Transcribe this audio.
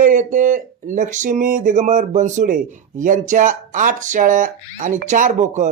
येथे लक्ष्मी दिगंबर बनसुडे यांच्या 8 शेळ्या आणि 4 बोकड.